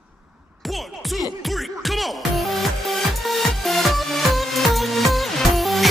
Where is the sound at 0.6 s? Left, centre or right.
Centre.